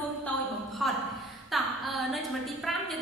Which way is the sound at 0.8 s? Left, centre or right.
Centre.